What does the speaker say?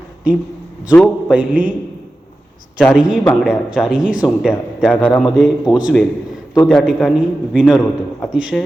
ती जो पहिली चारही बांगड्या, चारही सोंगट्या त्या घरामध्ये पोचवेल तो त्या ठिकाणी विनर होतो. अतिशय.